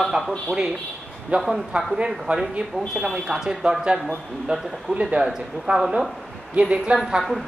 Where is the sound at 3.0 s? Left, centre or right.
Centre.